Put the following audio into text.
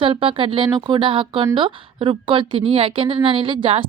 ಸ್ವಲ್ಪ ಕಡಲೆನೂ ಕೂಡ ಹಾಕ್ಕೊಂಡು ರುಬ್ಕೊಳ್ತೀನಿ. ಯಾಕೆಂದರೆ ನಾನಿಲ್ಲಿ ಜಾಸ್ತಿ.